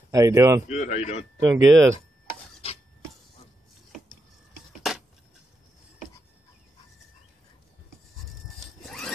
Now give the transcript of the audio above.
How you doing? Good. How you doing? Doing good.